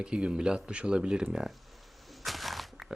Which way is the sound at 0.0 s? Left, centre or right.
Centre.